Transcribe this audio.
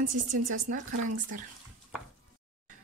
Консистенциясына қараңыздар.